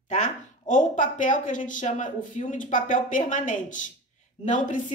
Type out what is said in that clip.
tá? Ou o papel que a gente chama o filme de papel permanente. Não precisa.